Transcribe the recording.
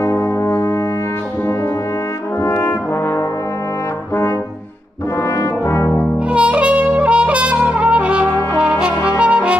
(no speech)